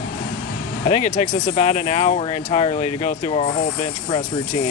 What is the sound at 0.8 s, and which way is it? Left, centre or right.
Speech, left.